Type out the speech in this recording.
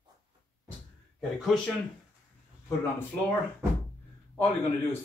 Get a cushion, put it on the floor. All you're going to do is